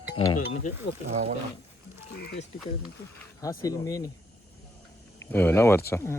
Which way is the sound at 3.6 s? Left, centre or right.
Centre.